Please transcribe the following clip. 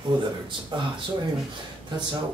Oh, that hurts. So anyway, that's how.